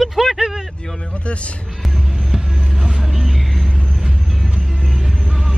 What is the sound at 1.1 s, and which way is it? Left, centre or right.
Speech, left.